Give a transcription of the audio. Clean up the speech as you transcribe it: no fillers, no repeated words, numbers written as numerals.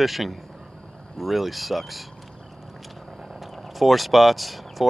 Fishing really sucks. 4 spots, 4